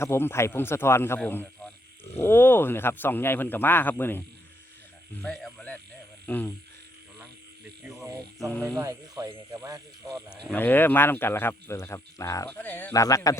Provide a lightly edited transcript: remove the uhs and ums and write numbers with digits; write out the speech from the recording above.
ครับผมไผ่พงศธรครับผม โอ้นี่ครับส่องใหญ่เพิ่นกับมาครับมื้อนี้ ไปเอามาแล่นแน่มัน อืม กำลังเด็กคิวครับผม ส่องน้อยๆคือข่อยนี่ก็มาคือคอหลาย เออมานำกันแล้วครับเลยละครับน่ารักกัน